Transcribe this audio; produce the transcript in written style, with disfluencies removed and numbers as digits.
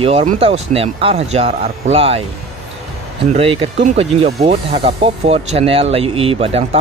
Yor menta usnem arhajar arpulai. Henry katkum ko jing yobot haka Pop 4 channel la yui badang.